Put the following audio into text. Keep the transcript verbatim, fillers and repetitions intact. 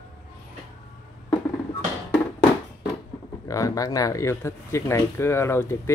Rồi bác nào yêu thích chiếc này cứ alo trực tiếp.